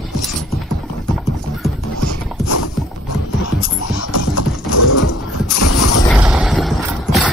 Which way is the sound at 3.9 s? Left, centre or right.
Left.